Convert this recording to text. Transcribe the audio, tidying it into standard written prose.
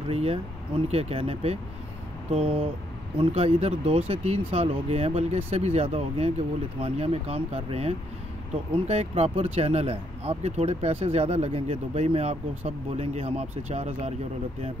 रही है उनके कहने पे। तो उनका इधर 2 से 3 साल हो गए हैं, बल्कि इससे भी ज़्यादा हो गए हैं कि वो लिथुआनिया में काम कर रहे हैं। तो उनका एक प्रॉपर चैनल है। आपके थोड़े पैसे ज़्यादा लगेंगे। दुबई में आपको सब बोलेंगे हम आपसे 4000 यूरो लेते हैं।